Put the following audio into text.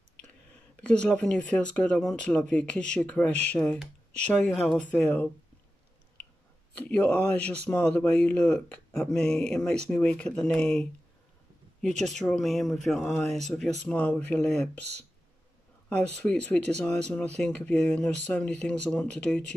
Because loving you feels good, I want to love you, kiss you, caress you, show you how I feel. Your eyes, your smile, the way you look at me, it makes me weak at the knee. You just draw me in with your eyes, with your smile, with your lips. I have sweet, sweet desires when I think of you, and there are so many things I want to do to